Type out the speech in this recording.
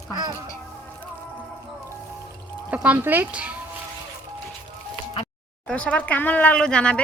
তো কমপ্লিট। তো সবার কেমন লাগলো জানাবে।